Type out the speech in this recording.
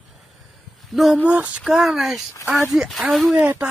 নমস্কাৰ ৰাইজ, আজি আৰু এটা।